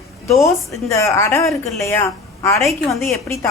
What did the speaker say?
those இந்த அடை இருக்கு இல்லையா, அடைக்கு வந்து எப்படி